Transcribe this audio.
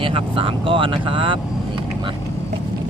นี่ครับ3ก้อนนะครับนี่มา